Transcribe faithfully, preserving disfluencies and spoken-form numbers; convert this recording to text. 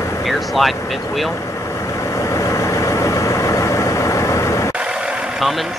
Air slide fifth wheel. Cummins.